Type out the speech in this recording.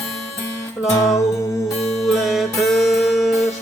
เราและเธอ